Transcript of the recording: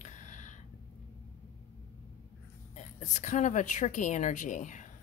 It's kind of a tricky energy.